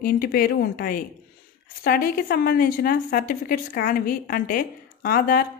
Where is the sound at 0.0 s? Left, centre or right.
Left.